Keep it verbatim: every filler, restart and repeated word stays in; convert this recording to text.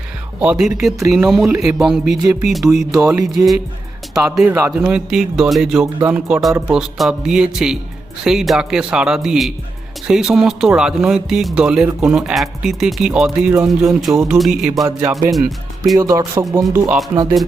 অধীরকে তৃণমূল এবং বিজেপি দুই দলই যে তাদের রাজনৈতিক দলে যোগদান করার প্রস্তাব দিয়েছে, সেই ডাকে সাড়া দিয়ে সেই সমস্ত রাজনৈতিক দলের কোনো একটিতে কি অধীর রঞ্জন চৌধুরী এবার যাবেন? প্রিয় দর্শক বন্ধু, আপনাদের।